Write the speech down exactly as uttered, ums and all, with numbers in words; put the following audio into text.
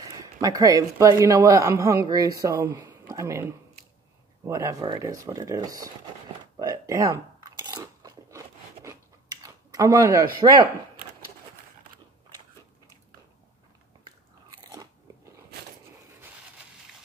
My craves. But you know what? I'm hungry, so, I mean, whatever it is, what it is. But damn. I'm running out of shrimp.